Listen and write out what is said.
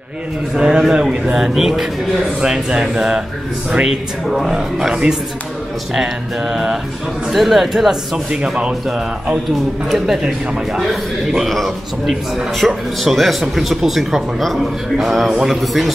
Here in Israel with Nick, friends and great therapist. And tell us something about how to get better in Krav Maga. Maybe some tips. Sure. So there are some principles in Krav Maga. One of the things